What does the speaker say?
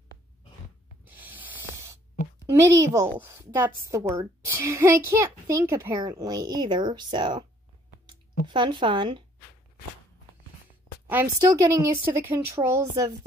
Medieval, that's the word. I can't think apparently either, so fun, fun. I'm still getting used to the controls of